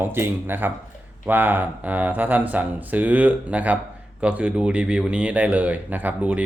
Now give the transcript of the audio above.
ของจริงนะครับ ว่าถ้าท่านสั่งซื้อนะครับ ก็คือดูรีวิวนี้ได้เลยนะครับดูรี